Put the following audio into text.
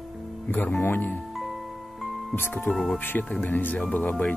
Гармония, без которого вообще тогда нельзя было обойтись.